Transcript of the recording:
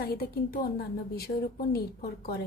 চাহিদা কিন্তু অন্যান্য বিষয়ের উপর নির্ভর করে।